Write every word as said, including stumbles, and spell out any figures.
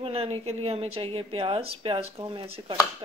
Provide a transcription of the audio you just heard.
बनाने के लिए हमें चाहिए प्याज। प्याज को हम ऐसे कट।